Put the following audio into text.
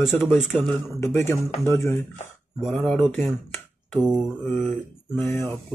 वैसे तो भाई इसके अंदर डब्बे के अंदर जो है 12 राड होते हैं, तो मैं आपको।